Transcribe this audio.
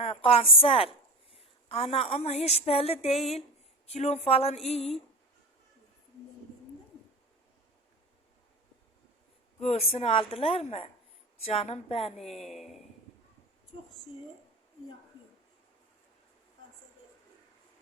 Kanser. Ana ama hiç belli değil. Kilom falan iyi. Göğsünü aldılar mı? Canım benim. Çok şey yapıyor. Kanser yapıyor.